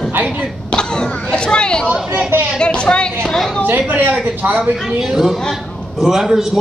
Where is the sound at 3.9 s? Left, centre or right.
Right.